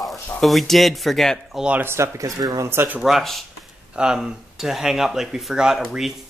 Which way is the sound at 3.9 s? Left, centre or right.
Centre.